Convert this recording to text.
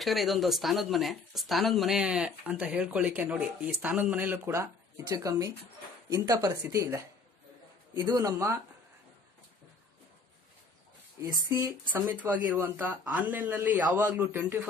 ವೀಕ್ಷಕರೇ, ಇದೊಂದು ಸ್ಥಾನದ ಮನೆ. ಸ್ಥಾನದ ಮನೆ ಅಂತ ಹೇಳ್ಕೊಳ್ಳಿಕ್ಕೆ ನೋಡಿ, ಈ ಸ್ಥಾನದ ಮನೆಯಲ್ಲೂ ಕೂಡ ಹೆಚ್ಚು ಕಮ್ಮಿ ಇಂಥ ಪರಿಸ್ಥಿತಿ ಇದೆ. ಇದು ನಮ್ಮ SC ಸಮೇತವಾಗಿ ಇರುವಂತ ಆನ್ಲೈನ್ ನಲ್ಲಿ ಯಾವಾಗಲೂ 24.